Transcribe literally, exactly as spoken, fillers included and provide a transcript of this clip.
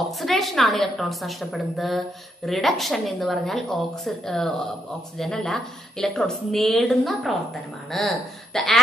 Oxidation ആണ് electrons നഷ്ടപ്പെടുന്നത്. Reduction എന്ന് പറഞ്ഞാൽ ഓക്സി ഓക്സിജൻ അല്ല, ഇലക്ട്രോൺസ് നേടുന്ന പ്രവർത്തനമാണ്. ദ.